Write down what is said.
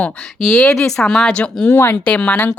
ఏది సమాజం ఊ అంటే మనం.